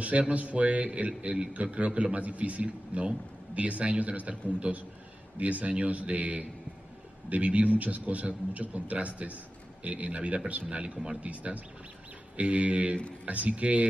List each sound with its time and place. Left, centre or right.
0.0 s a man's voice: right